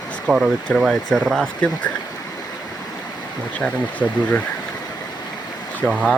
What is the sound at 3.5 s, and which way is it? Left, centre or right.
Speech, centre.